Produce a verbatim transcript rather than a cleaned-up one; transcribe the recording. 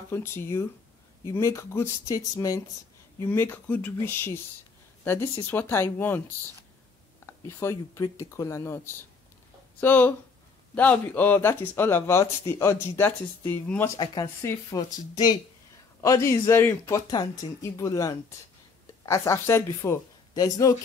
Happen to you. You make good statements, you make good wishes that this is what I want before you break the kola nut. So that will be all. That is all about the Oji. That is the much I can say for today. Oji is very important in Igbo land. As I've said before, there is no.